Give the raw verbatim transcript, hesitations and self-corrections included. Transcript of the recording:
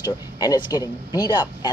And it's getting beat up.